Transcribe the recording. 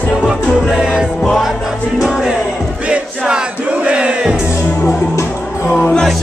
You a cool ass boy, I thought you knew that. Bitch, I do that. Like.